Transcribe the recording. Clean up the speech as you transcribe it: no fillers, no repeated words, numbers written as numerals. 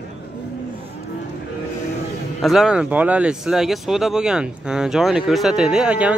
Azizlar, mana bolali sizlarga savdo bo'lgan joyini ko'rsataylik. Akamiz.